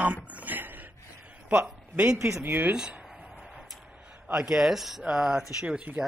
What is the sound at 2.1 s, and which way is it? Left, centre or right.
Speech, right.